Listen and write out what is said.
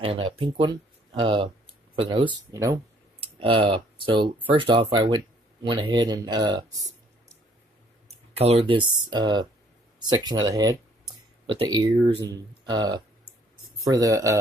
And a pink one for the nose, you know. So first off, I went ahead and colored this section of the head with the ears, and for the